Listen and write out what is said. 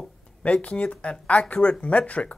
making it an accurate metric.